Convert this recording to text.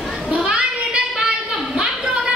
भवान् एतत् बालकं मम।